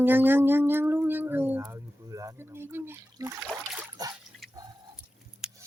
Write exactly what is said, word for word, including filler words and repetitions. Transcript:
ยังยังยังยังลุงยังอยู่ อยู่ปืนแล้วนี่ นั่นไงนั่นไงมา